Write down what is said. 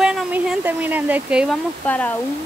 Bueno, mi gente, miren de que íbamos para un